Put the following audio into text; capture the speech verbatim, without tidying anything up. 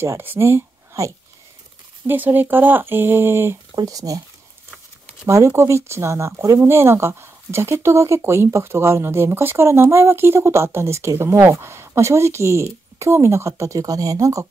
ちらですね。はい。で、それから、えー、これですね。マルコビッチの穴。これもね、なんか、ジャケットが結構インパクトがあるので、昔から名前は聞いたことあったんですけれども、まあ、正直、興味なかったというかね、なんか。